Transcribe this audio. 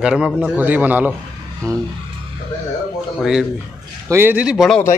घर में अपना खुद ही बना लो। और ये भी तो ये दीदी बड़ा होता है।